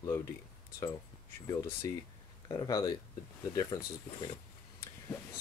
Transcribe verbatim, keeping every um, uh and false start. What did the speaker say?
low D. So you should be able to see kind of how the, the, the differences between them.